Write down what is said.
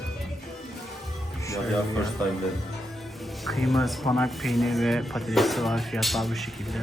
Ya first time dedim. Kıyma, ıspanak, peynir ve patatesi var. Fiyatlar bu şekilde.